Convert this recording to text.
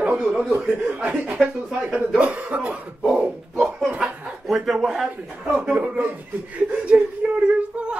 Don't do it, don't do it. I asked was like at the door. Boom, boom. Wait, then what happened? I don't know. DJ out here.